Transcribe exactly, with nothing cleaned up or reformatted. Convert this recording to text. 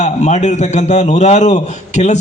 ಮಾಡಿರ್ತಕ್ಕಂಥ ನೂರಾರು ಕೆಲಸ.